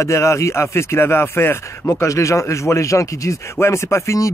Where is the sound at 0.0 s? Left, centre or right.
Left.